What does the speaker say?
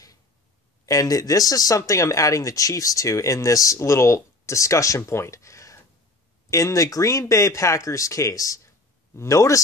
And this is something I'm adding the Chiefs to in this little discussion point. In the Green Bay Packers case, notice